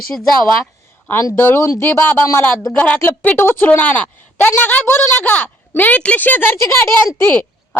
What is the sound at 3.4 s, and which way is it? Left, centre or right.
Speech, left.